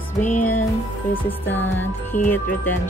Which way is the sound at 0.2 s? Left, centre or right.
Left.